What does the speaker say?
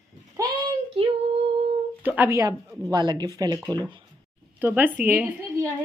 Thank you. तो अभी आप वाला गिफ्ट पहले खोलो। तो बस ये किसने दिया है?